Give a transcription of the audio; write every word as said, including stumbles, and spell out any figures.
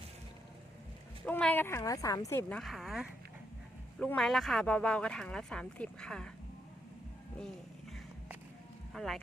ลูกไม้กระถางละสามสิบนะคะ ลูกไม้ราคาเบาๆกระถางละสามสิบค่ะ นี่ เอาหลาย